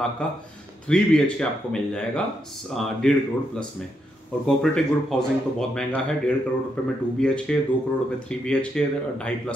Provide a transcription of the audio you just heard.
लाख का 3 BHK आपको मिल जाएगा 1.5 करोड़ प्लस में। और cooperative group housing तो बहुत महंगा है, 1.5 करोड़ रुपए में 2 BHK, 2 crore में 3 BHK, 2.5 plus.